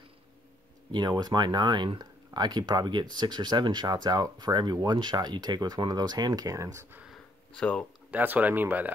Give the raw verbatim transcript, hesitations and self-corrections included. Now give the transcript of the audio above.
You know, with my nine, I could probably get six or seven shots out for every one shot you take with one of those hand cannons. So that's what I mean by that.